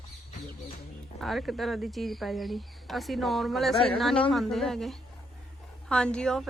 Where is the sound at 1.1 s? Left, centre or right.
Centre.